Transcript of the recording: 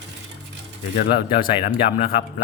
เดี๋ยวจะใส่น้ำยำนะครับ